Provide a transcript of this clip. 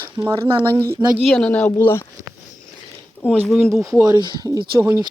Марна надія на нього була. Ось, бо він був хворий, і цього ніхто.